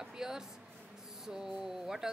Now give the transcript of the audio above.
Appears. So what are